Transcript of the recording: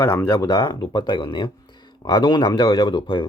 남자보다 높았다 이거네요. 아동은 남자가 여자보다 높아요.